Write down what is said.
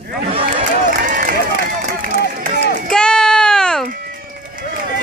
Go!